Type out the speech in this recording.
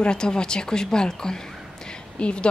Uratować jakoś balkon. I w